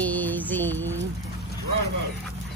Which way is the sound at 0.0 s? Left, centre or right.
Centre.